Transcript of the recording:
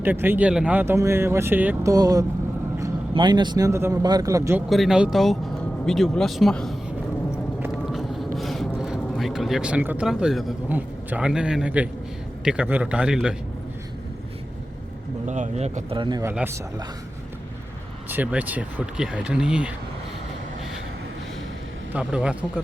થઈ જાય એટલે હા, તમે પછી એક તો માઇનસની અંદર તમે 12 કલાક જોબ કરીને આવતા હો, બીજું પ્લસમાં માઇકલ જેક્સન કતરાતો જતો હતો. હું જાને એને ગઈ ટેકા ફેરો ઢારી લઈ. बड़ा आया कतराने वाला साला, 6 बाय 6 फुट की हाइट नहीं है। તો આપણે વાત શું?